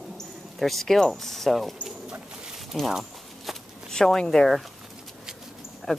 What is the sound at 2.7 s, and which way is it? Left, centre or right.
Speech, centre.